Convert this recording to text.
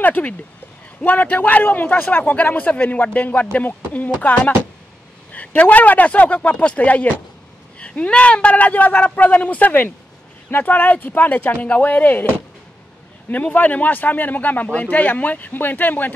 Nga tubidde wano, tewaliwo omuntu asobola kwogera Museveni wadde wadde mukaama, tewali wadde asobola okwekuba poster ya yellow. N'embalala gye bazaala President Museveni, natwalayo ekipande kyange nga weereere, ne muvaayo ne mwasamya ne mugamba mbu ente yammwe, mbu ente, mbu ente.